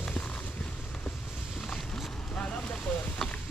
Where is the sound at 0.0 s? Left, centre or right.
Left.